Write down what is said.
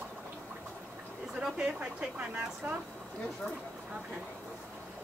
Is it okay if I take my mask off? Yeah, sure. Okay.